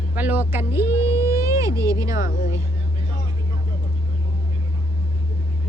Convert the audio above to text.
ปะโลกกันดีดีพี่น้องเอ้ย